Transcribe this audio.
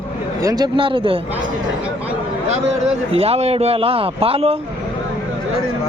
ఏం చెప్పినారు ఇది? 57,000. పాలు?